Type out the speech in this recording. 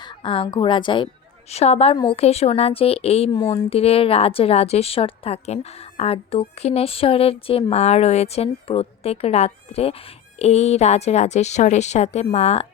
ঘোরা যায়। সবার মুখে শোনা যে এই মন্দিরে রাজরাজেশ্বর থাকেন, আর দক্ষিণেশ্বরের যে মা রয়েছেন প্রত্যেক রাত্রে এই রাজরাজেশ্বরের সাথে মা।